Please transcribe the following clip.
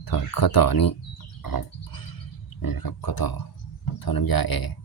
ถอดข้อต่อนี้ออก นี่นะครับข้อต่อ ท่อน้ำยาแอร์